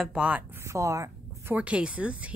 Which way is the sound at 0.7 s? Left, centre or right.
Right.